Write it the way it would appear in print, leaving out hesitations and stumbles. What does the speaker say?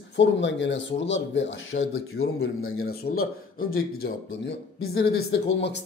Forumdan gelen sorular ve aşağıdaki yorum bölümünden gelen sorular öncelikli cevaplanıyor. Bizlere destek olmak